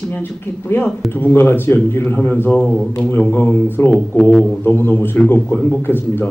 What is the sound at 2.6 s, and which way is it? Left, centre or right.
Music, centre.